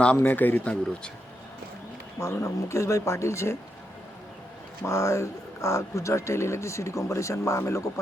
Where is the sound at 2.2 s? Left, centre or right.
Left.